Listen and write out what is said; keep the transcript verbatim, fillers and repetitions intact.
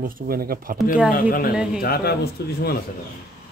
বস্তুবোৰ এনেকৈ ফাটি আহি পেলাই হেৰি যা তা বস্তু কিছুমান আছে তাৰমানে।